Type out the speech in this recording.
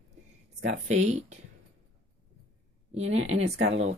It's got feet in it, and it's got a little